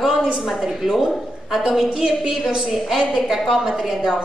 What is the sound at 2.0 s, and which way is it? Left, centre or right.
Speech, right.